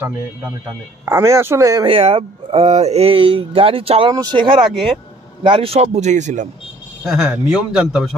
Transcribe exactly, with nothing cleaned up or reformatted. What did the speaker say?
টানে, ডানে টানে। আমি আসলে ভাইয়া এই গাড়ি চালানো শেখার আগে গাড়ি সব বুঝে গেছিলাম। হ্যাঁ হ্যাঁ, নিয়ম জানতে হবে।